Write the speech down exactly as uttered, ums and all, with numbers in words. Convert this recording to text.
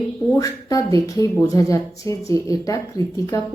পোস্টটা দেখেই বোঝা যাচ্ছে যে এটা কৃতিকা।